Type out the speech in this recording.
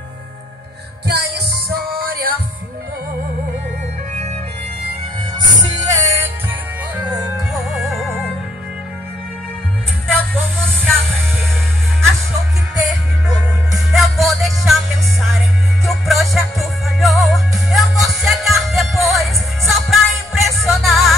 Que a história findou, se equivocou. Eu vou mostrar pra quem achou que terminou. Eu vou deixar pensarem que o projeto falhou. Eu vou chegar depois só pra impressionar.